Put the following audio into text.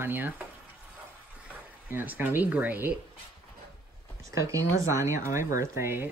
And it's gonna be great. It's cooking lasagna on my birthday.